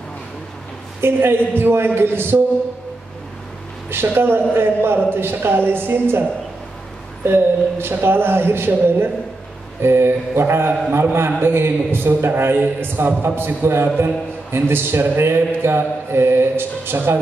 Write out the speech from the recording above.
In ay diiwaangeliso shaqada, maaragtay, shaqaalaysiinta shaqaalaha Hirshabeelle. Waxaa maalmahan dhagahayna kusoo dhacayay isqaabqabsi ku aadan hindis sharciyeedka shaqada.